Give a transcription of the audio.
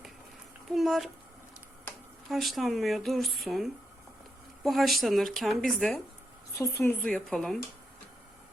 Bunlar haşlanmaya dursun. Bu haşlanırken biz de sosumuzu yapalım.